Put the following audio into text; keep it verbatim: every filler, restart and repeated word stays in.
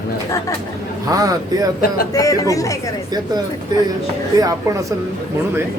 हा, ते आता ते ते reveal बघू. नाही करायचं. ते आता ते ते आपण असं म्हणू नये.